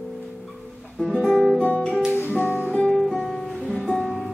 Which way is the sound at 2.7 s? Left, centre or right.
Centre.